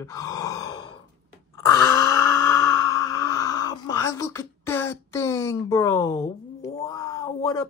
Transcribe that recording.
Ah, my, look at that thing, bro. Wow, what a